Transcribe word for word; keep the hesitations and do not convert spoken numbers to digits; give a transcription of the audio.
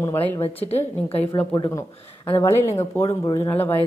மூணு வளையல் வச்சுட்டு நீங்கள் கை ஃபுல்லாக போட்டுக்கணும். அந்த வளையல் நீங்கள் போடும்பொழுது நல்லா வய.